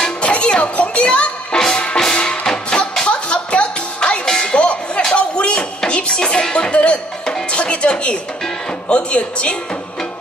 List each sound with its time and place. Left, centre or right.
0.0 s music: left
3.1 s music: left